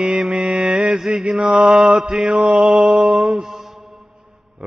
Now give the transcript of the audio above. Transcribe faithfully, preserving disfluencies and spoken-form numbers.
Ignatios.